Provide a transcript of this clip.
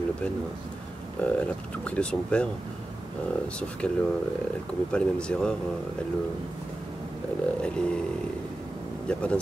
Le Pen, elle a tout pris de son père, sauf qu'elle ne commet pas les mêmes erreurs. Il n'y a pas.